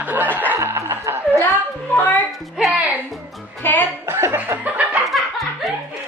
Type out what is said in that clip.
Black Mark Hen. Head.